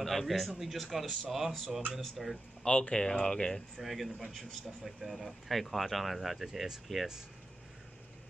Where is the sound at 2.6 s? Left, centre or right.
Left.